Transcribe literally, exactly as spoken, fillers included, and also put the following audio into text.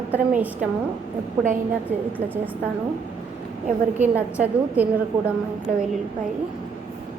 మాత్రమే ఇష్టము. ఎప్పుడైనా ఇట్లా చేస్తాను. ఎవరికి నచ్చదు, తినరు కూడా మా ఇంట్లో వెల్లుల్లిపాయ.